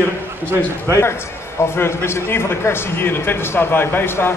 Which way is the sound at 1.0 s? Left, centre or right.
Left.